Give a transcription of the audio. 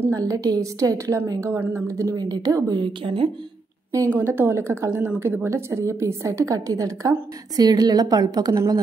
നല്ല ടേസ്റ്റി ആയിട്ടുള്ള മാംഗോ വേണം നമ്മളിതിന് വേണ്ടിയിട്ട് ഉപയോഗിക്കാൻ. മാംഗോന്റെ തോലൊക്കെ കളഞ്ഞ് നമുക്കിതുപോലെ ചെറിയ പീസായിട്ട് കട്ട് ചെയ്തെടുക്കാം. സീഡിലുള്ള പൾപ്പൊക്കെ നമ്മൾ